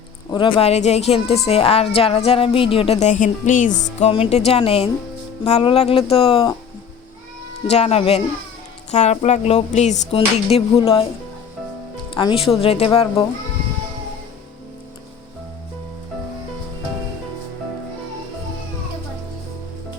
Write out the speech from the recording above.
ওরা বাইরে যাই খেলতেছে। আর যারা যারা ভিডিওটা দেখেন প্লিজ কমেন্টে জানেন, ভালো লাগলে তো জানাবেন, খারাপ লাগলেও প্লিজ কোন দিক দিয়ে ভুল হয় আমি শুধরাইতে পারবো।